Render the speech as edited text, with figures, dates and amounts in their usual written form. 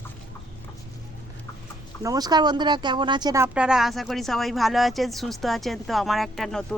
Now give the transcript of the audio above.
নমস্কার বন্ধুরা, কেমন আছেন আপনারা? আশা করি সবাই ভালো আছেন, সুস্থ আছেন। তো আমার একটা নতুন